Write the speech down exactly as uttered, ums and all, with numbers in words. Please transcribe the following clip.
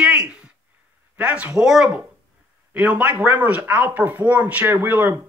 Eighth. That's horrible. You know, Mike Remmers outperformed Chad Wheeler.